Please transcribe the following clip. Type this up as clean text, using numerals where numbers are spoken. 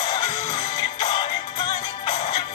You can call me honey.